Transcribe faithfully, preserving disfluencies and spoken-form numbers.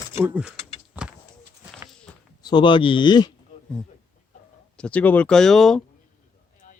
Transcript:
어이구. 소박이. 자, 찍어볼까요?